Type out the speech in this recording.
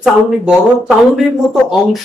চালনি, বড় চালনির মতো অংশ।